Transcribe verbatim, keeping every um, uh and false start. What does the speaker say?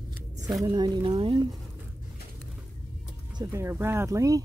seven ninety-nine. It's a Vera Bradley.